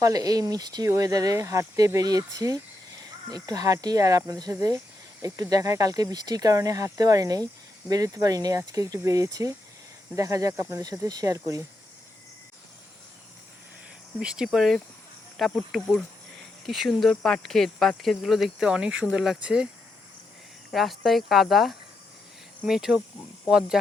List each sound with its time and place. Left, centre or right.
0.0 s speech: right
0.9 s speech: right
1.4 s speech: right
11.0 s speech: right
14.2 s speech: centre
19.4 s speech: centre
20.7 s speech: centre